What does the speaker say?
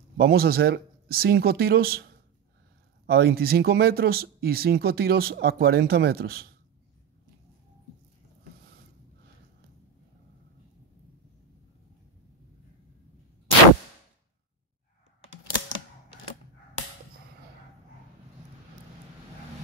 Vamos a hacer 5 tiros a 25 metros y 5 tiros a 40 metros.